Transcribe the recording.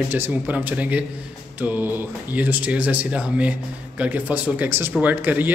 जैसे ऊपर हम चलेंगे तो ये जो स्टेयर्स है सीधा हमें घर के फर्स्ट फ्लोर का एक्सेस प्रोवाइड कर रही है।